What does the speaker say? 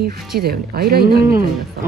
縁だよね。アイライナーみたいなさ。